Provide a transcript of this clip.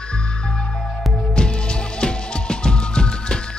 (no speech)